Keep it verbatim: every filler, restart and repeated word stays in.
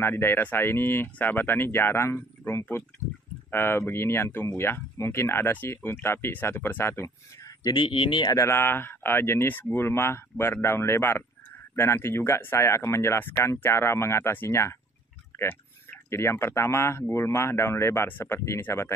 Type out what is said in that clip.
Nah, di daerah saya ini sahabat tani jarang rumput eh, begini yang tumbuh ya. Mungkin ada sih, tapi satu persatu. Jadi ini adalah eh, jenis gulma berdaun lebar. Dan nanti juga saya akan menjelaskan cara mengatasinya. Oke. Jadi yang pertama gulma daun lebar seperti ini sahabat tani.